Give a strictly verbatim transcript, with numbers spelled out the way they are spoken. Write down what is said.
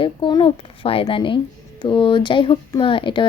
কোনো ফায়দা নেই। তো যাই হোক, এটা।